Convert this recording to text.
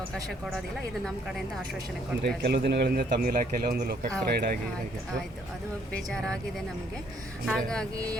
ಅವಕಾಶ ಕೊಡೋದಿಲ್ಲ. ಇದು ನಮ್ಮ ಕಡೆಯಿಂದ ಆಶ್ವಾಸನೆ ಕೊಡ್ತಾ ಅಂದರೆ ಕೆಲವು ದಿನಗಳಿಂದ ತಮ್ಮ ಇಲಾಖೆಯಲ್ಲಿ ಒಂದು ಲೋಕಾಯುಕ್ತ ರೈಡ್ ಆಗಿ ಇದಾಗಿತ್ತು. ಆಯಿತು, ಅದು ಬೇಜಾರಾಗಿದೆ ನಮಗೆ. ಹಾಗಾಗಿ.